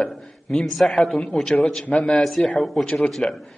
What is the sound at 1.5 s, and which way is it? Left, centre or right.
A man's voice, centre.